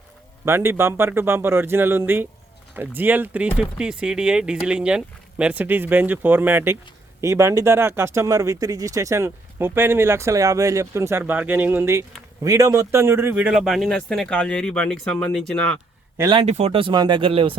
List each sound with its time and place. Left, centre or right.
0.4 s speech: right
7.2 s speech: right
11.3 s speech: right
11.9 s speech: right
13.3 s speech: centre
16.8 s speech: right